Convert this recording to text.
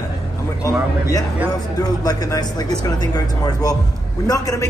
Tomorrow maybe? Yeah, we'll have to do like a nice, like this kind of thing going tomorrow as well. We're not gonna make